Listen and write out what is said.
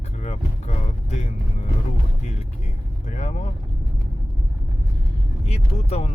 Крапка 1, рух тільки прямо. І тут у